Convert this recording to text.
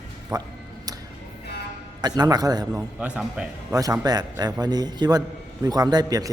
น้ำหนักเท่าไหร่ครับน้อง 138 138แต่ไฟต์นี้คิดว่ามีความได้เปรียบเสีย